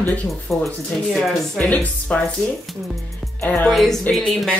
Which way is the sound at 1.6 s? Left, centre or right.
Centre.